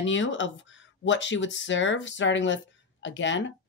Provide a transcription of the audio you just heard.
Menu of what she would serve, starting with, again,